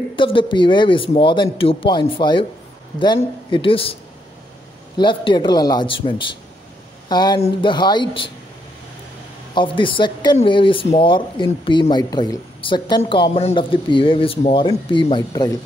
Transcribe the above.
Width of the P wave is more than 2.5, then it is left atrial enlargement. And the height of the second wave is more in P mitrale. Second component of the P wave is more in P mitrale.